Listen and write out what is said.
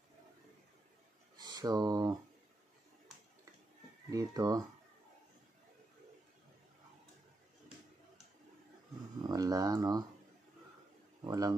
So, dito, wala, no? Walang.